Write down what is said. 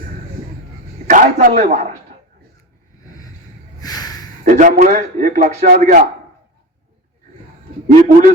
काय चाललंय महाराष्ट्रात? त्याच्यामुळे एक लक्षात घ्या, मी पोलीस.